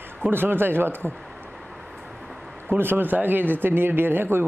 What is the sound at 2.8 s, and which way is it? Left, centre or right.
Speech, right.